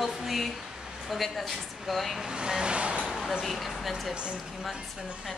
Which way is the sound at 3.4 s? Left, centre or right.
Centre.